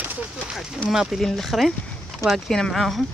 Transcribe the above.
المناضلين الآخرين واقفين معاهم.